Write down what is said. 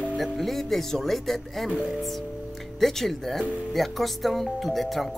that lived isolated hamlets. The children, they accustomed to the tranquility.